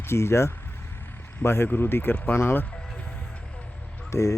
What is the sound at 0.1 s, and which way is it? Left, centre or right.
Speech, left.